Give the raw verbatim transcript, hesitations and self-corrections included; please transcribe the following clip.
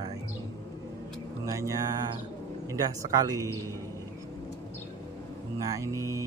Ini bunganya indah sekali. Bunga ini.